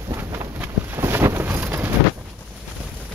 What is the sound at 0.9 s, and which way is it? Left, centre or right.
Boat, right.